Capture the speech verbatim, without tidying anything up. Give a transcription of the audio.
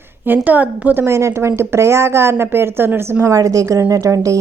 ఎంతో అద్భుతమైనటువంటి ప్రయాగ అన్న పేరుతో నృసింహవాడి దగ్గర ఉన్నటువంటి.